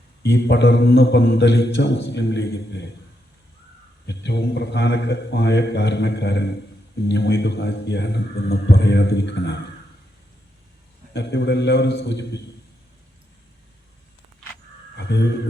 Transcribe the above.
ഈ പടർന്ന് പന്തലിച്ച മുസ്ലിം ലീഗിന്റെ ഏറ്റവും പ്രധാനമായ കാരണക്കാരൻ കുഞ്ഞിമൊയ്തു ഹാജിയാണ് എന്ന് പറയാതിരിക്കാനാവില്ല. നേരത്തെ ഇവിടെ എല്ലാവരും സൂചിപ്പിച്ചു, അത്.